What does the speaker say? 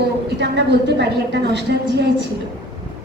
এটা আমরা বলতে পারি একটা নস্টালজিয়াই ছিল।